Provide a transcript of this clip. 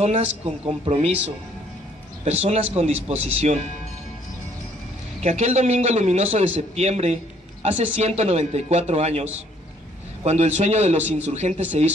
Personas con compromiso, personas con disposición. Que aquel domingo luminoso de septiembre, hace 194 años, cuando el sueño de los insurgentes se hizo